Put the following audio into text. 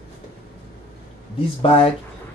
This bag.